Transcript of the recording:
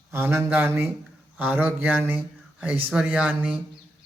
ఆనందాన్ని, ఆరోగ్యాన్ని, ఐశ్వర్యాన్ని.